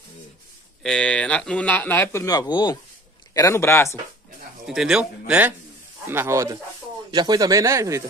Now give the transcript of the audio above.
É. Na época do meu avô, era no braço. Entendeu? Né? Na roda. Já foi também, né, Julita?